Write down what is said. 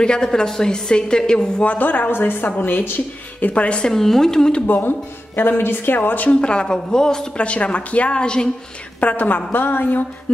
Obrigada pela sua receita, eu vou adorar usar esse sabonete. Ele parece ser muito, muito bom. Ela me disse que é ótimo para lavar o rosto, para tirar maquiagem, para tomar banho.